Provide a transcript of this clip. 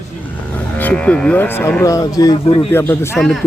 সুপ্রিয় ভিউয়ার্স, আমরা যে গরুটি আপনাদের সামনে।